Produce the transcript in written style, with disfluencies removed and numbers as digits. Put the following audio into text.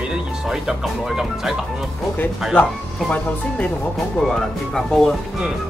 俾啲熱水就撳落去就唔使等咯。 OK，係啦。嗱，同埋頭先你同我講過話電飯煲啊。嗯。